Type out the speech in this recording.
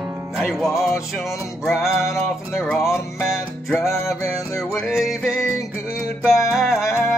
Now you're watching them ride off in their automatic drive, and they're waving goodbye.